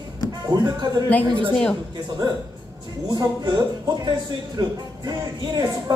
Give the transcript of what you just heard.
골드카드를 나 이거 주세요. 분께서는 5성급 호텔 스위트룸 1일 숙박.